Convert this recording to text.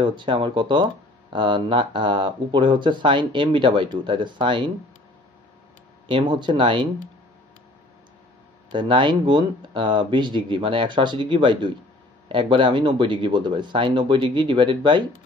হচ্ছে আমার কত না, উপরে হচ্ছে sine m beta by two, তাই সাইন এম হচ্ছে 9, তাই 9 গুণ 20 ডিগ্রি মানে 180 ডিগ্রি বাই 2, একবারে আমি 90 ডিগ্রি বলতে পারি। Sine 90 degree divided by